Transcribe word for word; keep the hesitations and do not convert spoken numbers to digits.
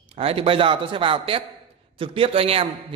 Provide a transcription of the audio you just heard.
Đấy, thì bây giờ tôi sẽ vào test trực tiếp cho anh em.